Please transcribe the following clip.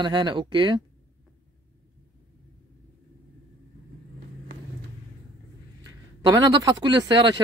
هنا okay. طبعا أنا بفحص كل السيارة.